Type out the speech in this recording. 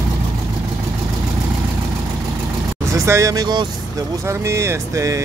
Pues está ahí, amigos de Bus Army.